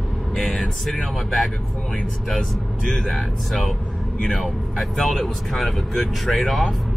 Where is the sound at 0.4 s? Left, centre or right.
Centre.